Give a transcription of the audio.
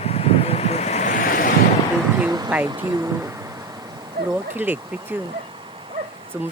นี่คือ ทิวไผ่ทิว รั้วขี้เหล็กพี่ชื่น